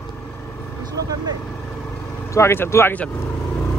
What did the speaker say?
Slow कर ले। तू आगे चल, तू आगे चल।